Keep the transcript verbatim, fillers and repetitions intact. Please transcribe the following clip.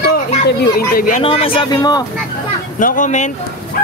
Ito, interview, interview. Ano nga masabi mo? No comment?